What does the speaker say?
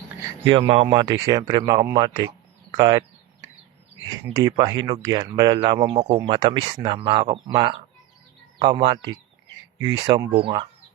Yan mga kamatik, syempre mga kamatik, kahit hindi pa hinog yan, malalaman mo kung matamis na mga kamatik yung isang bunga.